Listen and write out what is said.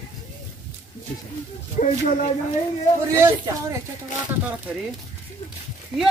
कैसा लगा है रे? अरे सारे चचवा का करत रे। ये।